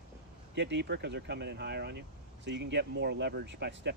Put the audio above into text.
Get deeper because they're coming in higher on you. So you can get more leverage by stepping.